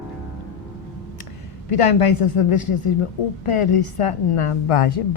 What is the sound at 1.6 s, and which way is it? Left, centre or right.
A woman's voice, left.